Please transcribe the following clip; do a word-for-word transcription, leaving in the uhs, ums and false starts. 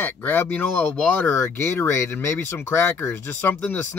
Grab, you know, a water or a Gatorade and maybe some crackers, just something to snack.